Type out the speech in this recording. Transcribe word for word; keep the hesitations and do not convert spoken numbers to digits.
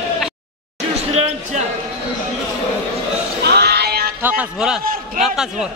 جوج دراهم. ها قزبر، ها قزبر.